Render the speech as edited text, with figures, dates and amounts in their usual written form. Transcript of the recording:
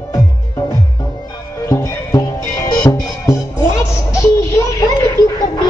बंद क्यों कर?